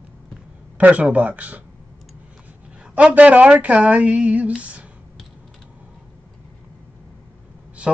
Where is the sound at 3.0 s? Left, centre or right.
Centre.